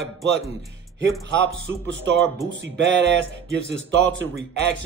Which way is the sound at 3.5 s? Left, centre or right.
Right.